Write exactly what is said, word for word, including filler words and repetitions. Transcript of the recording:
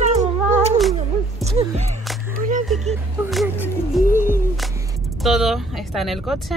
Hola, chiquitín. Hola, chiquitín. Todo está en el coche.